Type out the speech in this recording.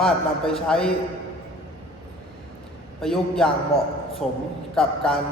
ารถนำไปใช้ ประยุกต์อย่างเหมาะสมกับการ